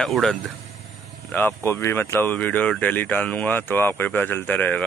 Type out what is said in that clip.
उड़द। आपको भी मतलब वीडियो डेली डालूंगा तो आपको भी पता चलता रहेगा।